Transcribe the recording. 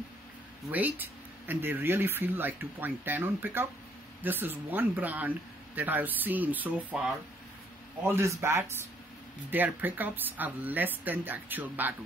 weight, and they really feel like 2.10 on pickup. This is one brand that I've seen so far. All these bats, their pickups are less than the actual bat.